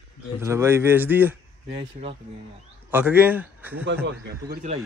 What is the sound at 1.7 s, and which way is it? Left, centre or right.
Speech, right.